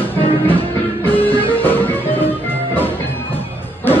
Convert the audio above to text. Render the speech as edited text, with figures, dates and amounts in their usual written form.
(no speech)